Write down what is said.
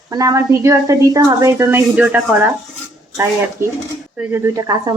মানে আমার ভিডিও একটা দিতে হবে, এই জন্য ভিডিওটা করা, তাই আর কি। তো এই যে দুইটা কাঁচা।